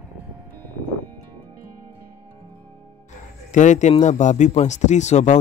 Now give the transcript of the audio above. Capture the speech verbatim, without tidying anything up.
ત્યારે તેમના ભાભી પણ સ્ત્રી સ્વભાવ.